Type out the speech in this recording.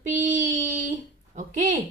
P. Okay.